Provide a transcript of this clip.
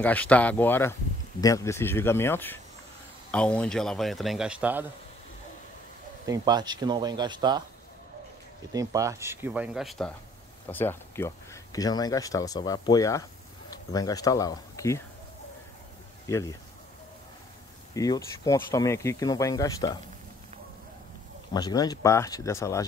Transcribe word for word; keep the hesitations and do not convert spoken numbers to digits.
Engastar agora dentro desses vigamentos, aonde ela vai entrar engastada. Tem partes que não vai engastar e tem partes que vai engastar, tá certo? Aqui, ó, que já não vai engastar, ela só vai apoiar e vai engastar lá, ó, aqui e ali. E outros pontos também aqui que não vai engastar. Mas grande parte dessa laje